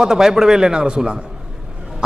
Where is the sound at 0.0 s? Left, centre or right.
Centre.